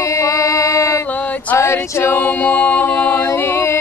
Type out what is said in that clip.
Arčiau.